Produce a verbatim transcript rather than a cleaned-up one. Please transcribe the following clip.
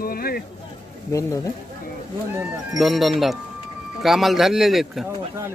दोन दोन आहे? दोन दोन दात. कामाला धरलेले आहेत का?